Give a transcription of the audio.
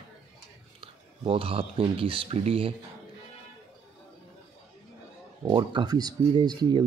बहुत हाथ में इनकी स्पीडी है और काफ़ी स्पीड है इसकी।